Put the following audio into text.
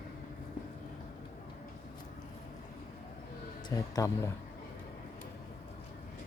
ใส่ต่ำละ